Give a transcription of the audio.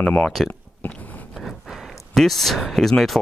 On the market. This is made for